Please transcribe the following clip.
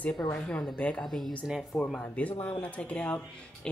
Zipper right here on the back, I've been using that for my Invisalign when I take it out.